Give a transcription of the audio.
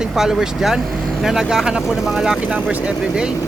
Followers dyan na naghahanap po ng mga lucky numbers everyday.